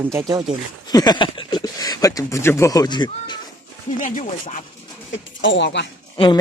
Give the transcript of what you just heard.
ใจโจ้จริง พระจุจะบอกจริง นี่แม่นอยู่ไอ้สัตว์ เอาออกว่ะ